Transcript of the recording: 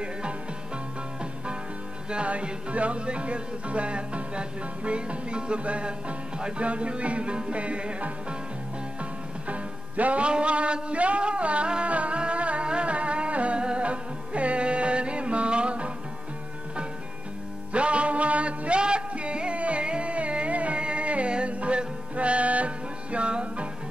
Now you don't think it's so sad that you're treating me so bad, or don't you even care? Don't want your love anymore. Don't want your kisses, that's for sure.